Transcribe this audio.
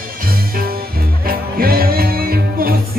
Qué imposible.